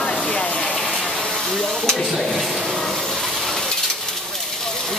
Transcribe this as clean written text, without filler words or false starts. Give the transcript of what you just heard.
40 seconds.